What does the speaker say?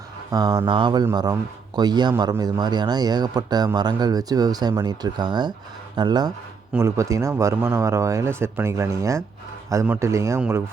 நாவல் மரம், கொய்யா மரம், இது மாதிரியான ஏகப்பட்ட மரங்கள் வச்சு விவசாயம் பண்ணிகிட்ருக்காங்க. நல்லா உங்களுக்கு பார்த்திங்கன்னா வருமானம் வர வகையில் செட் பண்ணிக்கலாம் நீங்கள். அது மட்டும் இல்லைங்க, உங்களுக்கு.